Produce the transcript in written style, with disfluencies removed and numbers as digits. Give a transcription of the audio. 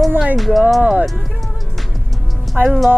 Oh my god. I love.